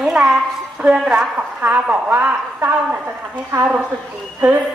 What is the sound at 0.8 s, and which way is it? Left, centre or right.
Speech, centre.